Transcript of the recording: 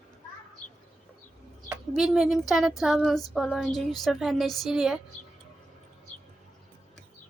Bilmediğim bir tane Trabzonsporlu oyuncu Yusuf En-Nesyri.